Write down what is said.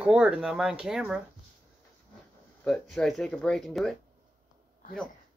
Record and I'm on camera. But should I take a break and do it? You don't.